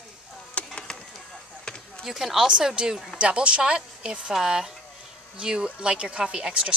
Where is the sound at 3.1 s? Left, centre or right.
Right; by 4.7 s centre.